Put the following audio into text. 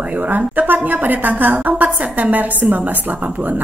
Kebayoran, tepatnya pada tanggal 4 September 1986.